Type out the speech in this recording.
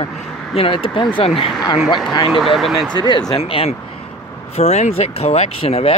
You know, it depends on what kind of evidence it is. And forensic collection of